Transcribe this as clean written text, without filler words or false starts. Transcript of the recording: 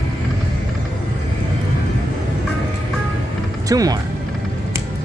Two more.